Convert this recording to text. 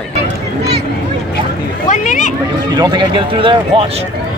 1 minute? You don't think I get it through there? Watch.